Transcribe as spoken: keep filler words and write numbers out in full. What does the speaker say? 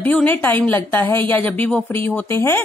भी उन्हें टाइम लगता है या जब भी वो फ्री होते हैं।